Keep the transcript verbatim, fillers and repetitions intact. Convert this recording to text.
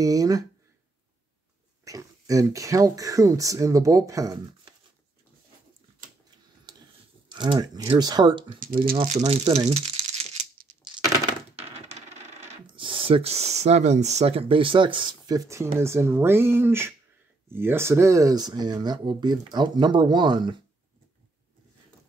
And Cal Kuntz in the bullpen. All right, and here's Hart leading off the ninth inning. Six, seven, second base X. fifteen is in range. Yes, it is. And that will be out number one.